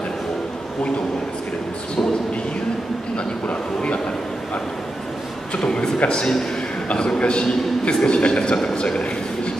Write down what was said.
多いと思うんですけれども、その理由っていうのはニコラはどういうあたりにあると思いますか？ちょっと難しいテストみたいになっちゃって申し訳ない。